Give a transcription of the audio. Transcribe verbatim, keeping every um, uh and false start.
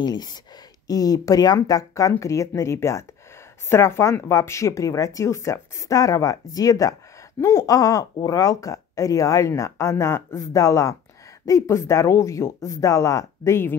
И прям так конкретно, ребят. Сарафан вообще превратился в старого деда. Ну, а Уралка реально она сдала. Да и по здоровью сдала, да и